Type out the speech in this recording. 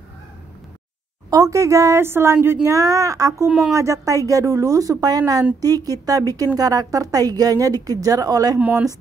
Oke guys, selanjutnya aku mau ngajak Taiga dulu supaya nanti kita bikin karakter Taiganya dikejar oleh monster.